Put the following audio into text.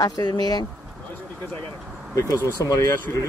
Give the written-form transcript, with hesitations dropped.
After the meeting? Because when somebody asks you to do